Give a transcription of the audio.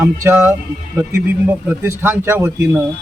आमच्या प्रतिबिंब प्रतिष्ठानच्या वतीनं.